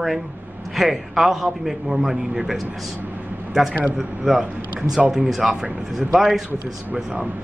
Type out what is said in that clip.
Hey, I'll help you make more money in your business. That's kind of the consulting he's offering with his advice, with his